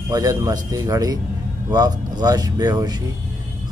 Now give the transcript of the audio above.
वजद मस्ती घड़ी वक्त, गश बेहोशी।